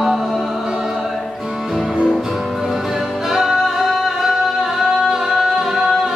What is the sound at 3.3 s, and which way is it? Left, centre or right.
Music, centre.